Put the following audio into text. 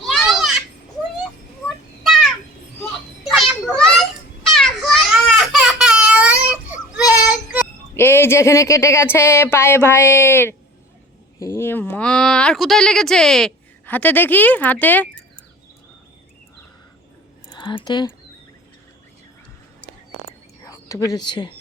এই যেখানে কেটে গেছে পায়ে ভাইয়ের। এ মা, আর কোথায় লেগেছে? হাতে দেখি, হাতে হাতে রক্ত বেরোচ্ছে।